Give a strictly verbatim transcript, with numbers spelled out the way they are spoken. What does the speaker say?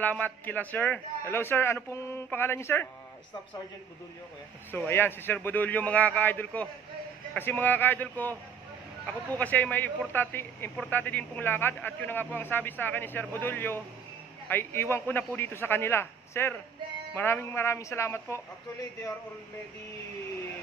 Salamat kila sir. Hello sir, ano pong pangalan niyo, sir? Uh, Staff Sergeant Budulio, kuya. So ayan, si Sir Budulio, mga ka-idol ko. Kasi mga ka-idol ko, ako po kasi ay may importante, importante din pong lakad at yun na nga po ang sabi sa akin ni Sir Budulio ay iwan ko na po dito sa kanila. Sir, maraming maraming salamat po. Actually, they are already.